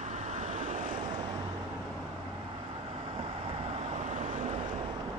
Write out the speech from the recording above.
(no speech)